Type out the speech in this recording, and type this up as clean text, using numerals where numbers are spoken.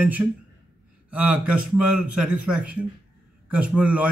Customer satisfaction, customer loyalty.